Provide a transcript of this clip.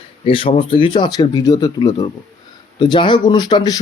এই সমস্ত কিছু আজকের ভিডিওতে তুলে ধরবো। তো যাই হোক, অনুষ্ঠানটি।